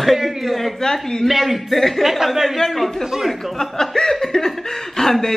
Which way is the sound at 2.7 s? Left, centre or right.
Centre.